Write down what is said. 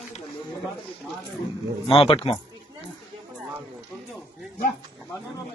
మా పట్టుకుమా.